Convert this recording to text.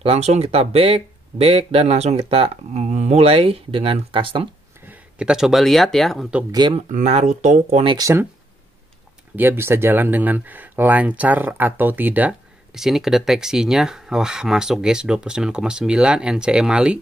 Langsung kita back, back, dan langsung kita mulai dengan custom. Kita coba lihat ya untuk game Naruto Connection. Dia bisa jalan dengan lancar atau tidak. Di sini kedeteksinya, wah masuk guys, 29,9 NCE Mali.